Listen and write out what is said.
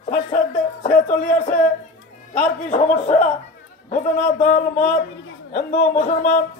সে চলে আসে, কার কি সমস্যা বোঝে না, দল মত, হিন্দু মুসলমান।